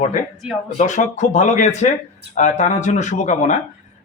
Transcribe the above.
বটে। জি, অবশ্যই। দর্শক খুব ভালো গেয়েছে, টানার জন্য শুভকামনা।